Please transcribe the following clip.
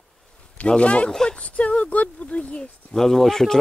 Надо я их хоть целый год буду есть. Надо было чуть.